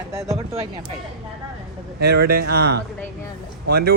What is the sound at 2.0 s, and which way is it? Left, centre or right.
A man's voice, right.